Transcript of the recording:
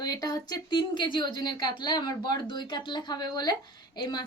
তো এটা হচ্ছে 3 কেজি ওজনের কাতলা। আমার বর দই কাতলা খাবে বলে এই মাছ।